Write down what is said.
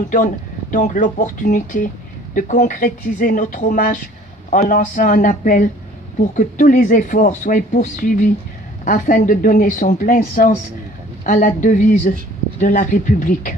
Nous donne donc l'opportunité de concrétiser notre hommage en lançant un appel pour que tous les efforts soient poursuivis afin de donner son plein sens à la devise de la République.